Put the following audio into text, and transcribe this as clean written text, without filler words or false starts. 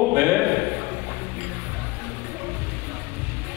네.